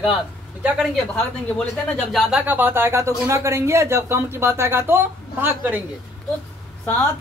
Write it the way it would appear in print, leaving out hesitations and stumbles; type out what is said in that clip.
तो क्या करेंगे, भाग देंगे। बोले थे ना, जब ज्यादा का बात आएगा तो गुना करेंगे, जब कम की बात आएगा तो भाग करेंगे। तो 7।